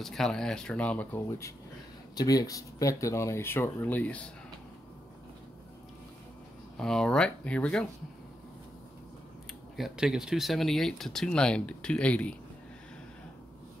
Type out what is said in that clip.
It's kind of astronomical, which to be expected on a short release. All right, here we go. We got tickets 278 to 290, 280.